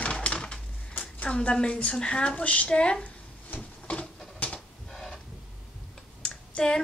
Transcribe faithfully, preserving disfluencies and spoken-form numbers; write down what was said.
Använda min sån här borste. Den.